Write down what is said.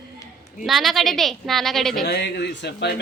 नानाकडे दे, नानाकडे दे. एक.